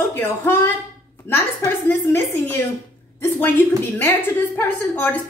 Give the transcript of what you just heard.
Broke your heart. Now this person is missing you. This one, you could be married to this person, or this